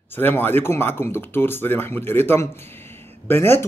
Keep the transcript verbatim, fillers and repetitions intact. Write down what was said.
السلام عليكم، معكم دكتور صيدلي محمود قريطم. بنات.